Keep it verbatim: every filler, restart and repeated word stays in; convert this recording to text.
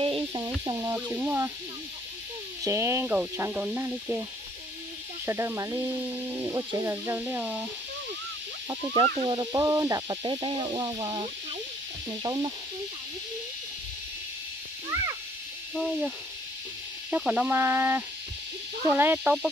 Ít xong ít xong nó chúng mà chế gầu trắng gầu na đi kì sau đó mà đi ô chế là rau liao họ tôi cháu tôi rồi bố đã có tới đây qua và mình rau nó ôi giời nó còn nó mà cho lấy tao.